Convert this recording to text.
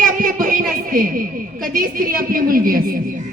आपली बहीण असते, कधी स्त्री आपली मुलगी असते.